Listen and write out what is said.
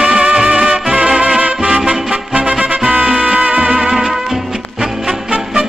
(no speech)